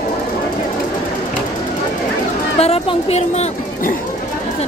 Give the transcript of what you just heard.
Para pang pirma.